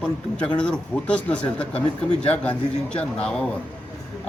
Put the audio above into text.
पण तुमच्याकडे जर होतच नसेल तर कमीत कमी ज्या गांधीजींच्या नावावर.